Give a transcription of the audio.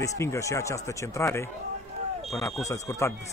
Respingă și această centrare. Până acum s-a descurcat.